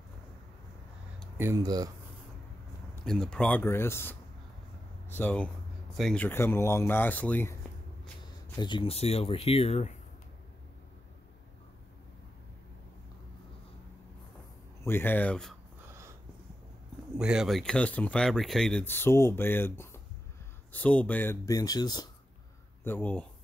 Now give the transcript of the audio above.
in the progress. So things are coming along nicely. As you can see over here, we have a custom fabricated soil bed benches that will